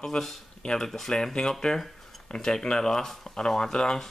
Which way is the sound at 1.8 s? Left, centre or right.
Centre.